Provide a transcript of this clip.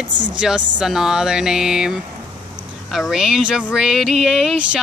It's just another name. A range of radiation.